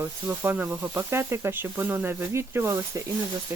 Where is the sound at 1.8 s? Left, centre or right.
Right.